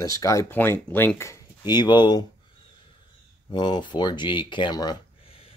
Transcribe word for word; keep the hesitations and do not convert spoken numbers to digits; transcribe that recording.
The SkyPoint Link Evo oh, four G camera.